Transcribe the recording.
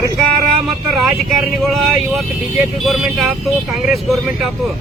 ಸರ್ಕಾರ ಮತ್ತು ರಾಜಕಾರಣಿಗಳ ಇವತ್ತು ಬಿಜೆಪಿ ಗೌರ್ಮೆಂಟ್ ಆತು, ಕಾಂಗ್ರೆಸ್ ಗೌರ್ಮೆಂಟ್ ಆತು.